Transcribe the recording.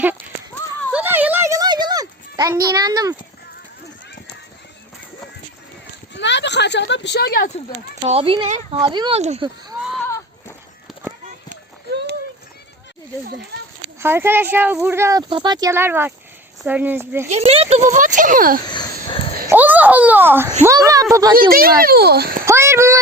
Sana yılan yılan yılan. Ben de inandım. Ne abi kaçakta bir şey getirdi. Abi mi? Abi mi oldum? Arkadaşlar burada papatyalar var. Gördüğünüz gibi. Yemin et bu papatya mı? Allah Allah. Vallahi papatya bunlar. Değil mi bu? Hayır bunlar.